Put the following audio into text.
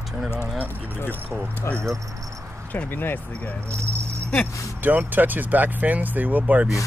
Turn it on out and give it a good pull. There you go. I'm trying to be nice to the guy. Don't touch his back fins, they will barb you.